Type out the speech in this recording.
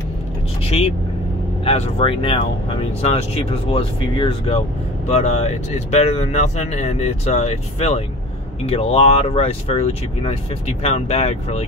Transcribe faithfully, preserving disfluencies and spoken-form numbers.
It's cheap as of right now. I mean, it's not as cheap as it was a few years ago, but uh, it's it's better than nothing, and it's uh, it's filling. You can get a lot of rice fairly cheap. You get a nice fifty pound bag for like